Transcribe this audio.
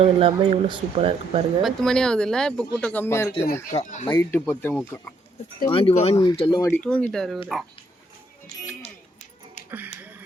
இல்லாமல் எவ்வளோ சூப்பராக இருக்குது பாருங்கள். 10 மணி ஆகுதுல்ல, இப்போ கூட்டம் கம்மியாக இருக்கு. 10:45 நைட்டு 10:45. வாண்டி வாண்டி செல்ல வாடி. தூங்கிட்டாரு இவரு.